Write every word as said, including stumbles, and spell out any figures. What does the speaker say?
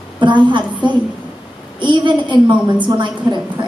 But I had faith, even in moments when I couldn't pray.